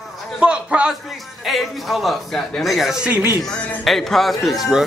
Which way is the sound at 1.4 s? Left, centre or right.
Centre.